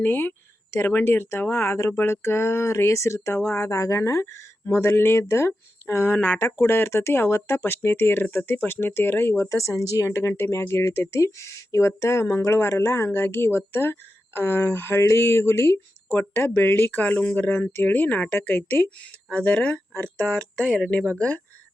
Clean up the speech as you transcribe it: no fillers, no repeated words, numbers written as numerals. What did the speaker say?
ತೆರಬಂಡಿ ಇರ್ತಾವ. ಅದ್ರ ಬಳಿಕ ರೇಸ್ ಇರ್ತಾವ. ಅದಾಗನ ಮೊದಲನೇದು ನಾಟಕ ಕೂಡ ಇರ್ತೈತಿ. ಅವತ್ತು ಫಸ್ಟ್ನೇ ತೇರು ಇರ್ತೈತಿ. ಫಸ್ಟ್ನೇ ತೇರು ಇವತ್ತು ಸಂಜೆ 8 ಗಂಟೆ ಮ್ಯಾಗ ಎಳಿತೈತಿ. ಇವತ್ತು ಮಂಗಳವಾರ ಅಲ್ಲ, ಹಾಗಾಗಿ ಇವತ್ತು ಹಳ್ಳಿ ಹುಲಿ ಕೊಟ್ಟ ಬೆಳ್ಳಿ ಕಾಲುಂಗುರ ಅಂಥೇಳಿ ನಾಟಕ ಐತಿ. ಅದರ ಅರ್ಥ ಅರ್ಥ ಎರಡನೇ ಭಾಗ.